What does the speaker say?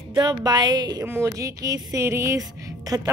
The bye emoji की series खत्म।